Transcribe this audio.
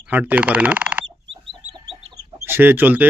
হাঁটতে পারে না, সে চলতে।